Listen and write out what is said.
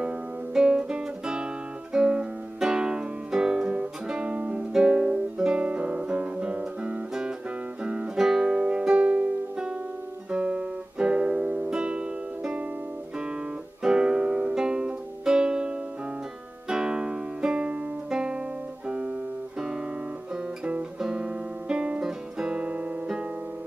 (no speech)